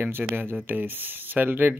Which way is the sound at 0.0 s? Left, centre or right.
Right.